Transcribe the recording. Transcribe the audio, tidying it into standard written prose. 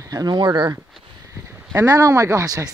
in order. And then, oh my gosh, I